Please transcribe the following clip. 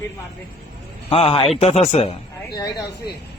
હા, હાઈટ તો થશે. હાઈટ આવશે.